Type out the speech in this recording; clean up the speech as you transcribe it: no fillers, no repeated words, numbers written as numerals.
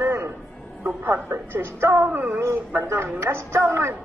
높았어요. 제 10점이 만점이면 10점을.